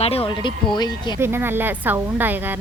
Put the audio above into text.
Already പോയിരിക്കുക. പിന്നെ നല്ല സൗണ്ടായ കാരണം.